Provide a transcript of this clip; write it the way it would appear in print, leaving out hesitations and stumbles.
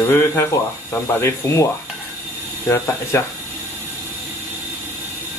微微开后啊，咱们把这浮沫啊给它打一下。